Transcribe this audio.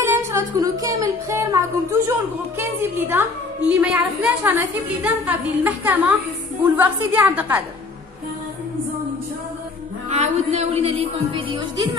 ان شاء الله تكونوا كامل بخير. معكم toujours ال groupe كنزي بليده. اللي ما يعرفناش رانا في بليده مقابلين المحكمة بولفار سيدي عبد القادر. عاودنا ولينا لكم فيديو جديد.